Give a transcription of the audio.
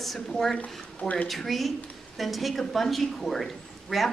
Support or a tree, then take a bungee cord, wrap